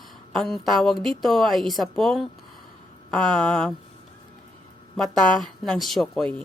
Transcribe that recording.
Ang tawag dito ay isa pong mata ng syokoy.